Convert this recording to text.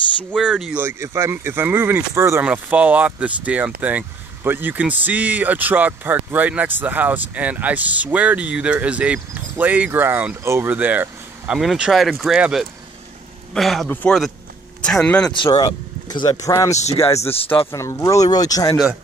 Swear to you, like if I move any further, I'm gonna fall off this damn thing. But you can see a truck parked right next to the house, and I swear to you, there is a playground over there. I'm gonna try to grab it before the 10 minutes are up, because I promised you guys this stuff, and I'm really, really trying to.